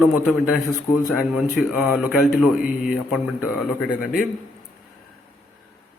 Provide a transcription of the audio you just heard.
మొత్తం international schools and మంచి లొకాలిటీలో ఈ అపార్ట్మెంట్ లొకేట్ అయిందండి.